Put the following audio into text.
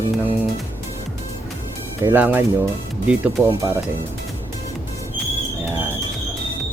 Ng kailangan nyo, dito po ang para sa inyo. Ayan.